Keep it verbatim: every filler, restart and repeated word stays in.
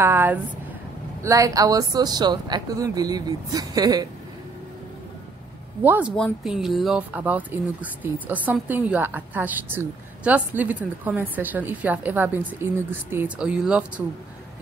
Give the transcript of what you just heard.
Cars. Like, I was so shocked. I couldn't believe it. What's one thing you love about Enugu State or something you are attached to? Just leave it in the comment section if you have ever been to Enugu State or you love to.